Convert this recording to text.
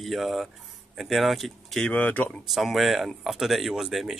The antenna cable dropped somewhere, and after that it was damaged.